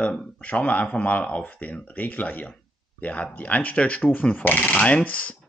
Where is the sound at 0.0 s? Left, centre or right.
Left.